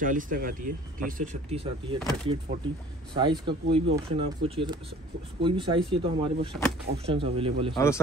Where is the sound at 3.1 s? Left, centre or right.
Centre.